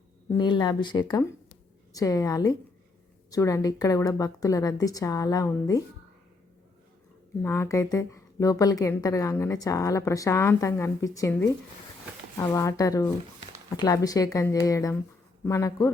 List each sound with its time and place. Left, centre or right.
0.3 s speech: centre
7.4 s speech: centre